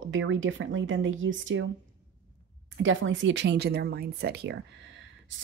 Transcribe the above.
Very differently than they used to. I definitely see a change in their mindset here.